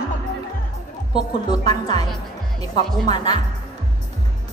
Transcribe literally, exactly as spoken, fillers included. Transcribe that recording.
พวกคุณดูตั้งใจ มีความมุมานะ